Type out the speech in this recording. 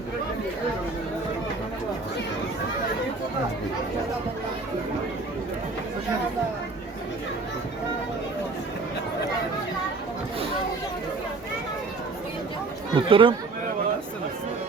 Muhtarım.